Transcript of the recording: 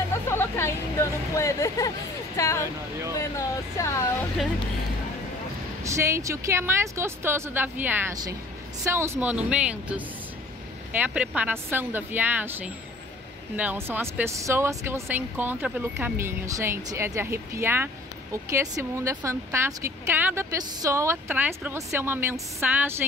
No solo caindo, não puede. Tchau. Bueno, adiós. Bueno, tchau. Gente, o que é mais gostoso da viagem? São os monumentos? É a preparação da viagem? Não, são as pessoas que você encontra pelo caminho, gente. É de arrepiar o que esse mundo é fantástico e cada pessoa traz para você uma mensagem.